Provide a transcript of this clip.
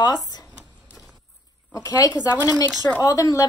Okay, because I want to make sure all them